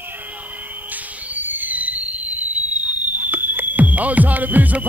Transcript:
Outside the Peter.